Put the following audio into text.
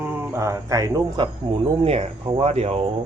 ไก่นุ่มกับหมูนุ่มเนี่ย เพราะว่าเดี๋ยว